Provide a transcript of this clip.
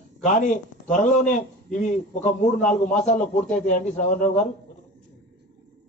కానీ త్వరలోనే ఇవి ఒక 3-4 మాసాల్లో పూర్తవుతాయండి శ్రవణరావు గారు.